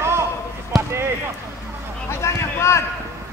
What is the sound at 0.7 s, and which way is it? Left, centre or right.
Basketball bounce, right.